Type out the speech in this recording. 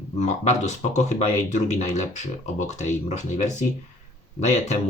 Bardzo spoko, chyba jej drugi najlepszy obok tej mrocznej wersji. Daję temu